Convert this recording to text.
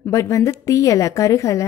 But வந்து தீயலை, கருகலை.